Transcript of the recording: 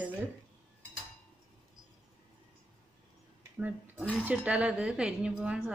അത് ഒന്നിച്ചിട്ടാൽ അത് കരിഞ്ഞു പോകാൻ.